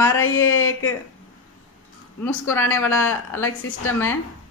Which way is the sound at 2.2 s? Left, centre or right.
Centre.